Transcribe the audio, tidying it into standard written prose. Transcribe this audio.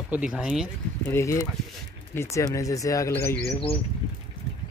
आपको दिखाएंगे। ये देखिए नीचे हमने जैसे आग लगाई हुई है वो।